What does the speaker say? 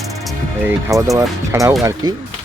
এই খাওয়া দাওয়ার ছাড়াও আর কি।